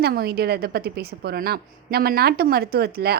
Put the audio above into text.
நம்ம வீடியோவில் எதை பற்றி பேச போகிறோன்னா, நம்ம நாட்டு மருத்துவத்தில்.